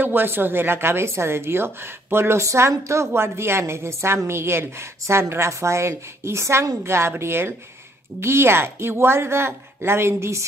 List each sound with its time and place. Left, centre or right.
0.0 s a woman's voice: right